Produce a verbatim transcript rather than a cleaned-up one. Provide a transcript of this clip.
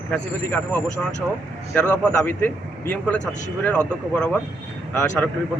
ফ্যাসিবাদী কাঠামো অপসারণ সহ তেরো দফা দাবিতে বিএম কলেজ ছাত্র শিবিরের অধ্যক্ষ বরাবর স্মারকলিপি।